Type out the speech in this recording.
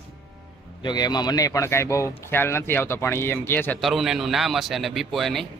જો કે એમાં મને પણ કાંઈ બહુ ખ્યાલ નથી આવતો, પણ એ એમ કહે છે તરુણ એનું નામ હશે અને બીપો એની.